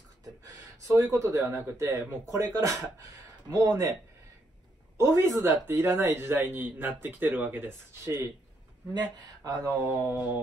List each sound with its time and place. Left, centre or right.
0.2 s gasp: right
1.4 s speech: right
4.9 s speech: right
8.9 s speech: right
9.8 s speech: right